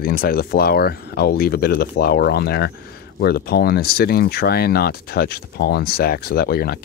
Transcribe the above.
The inside of the flower, I'll leave a bit of the flower on there where the pollen is sitting. Try not to touch the pollen sac so that way you're not